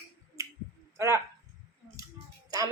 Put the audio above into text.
เอาละ